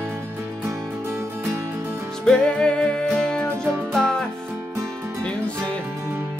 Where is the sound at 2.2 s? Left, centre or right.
Centre.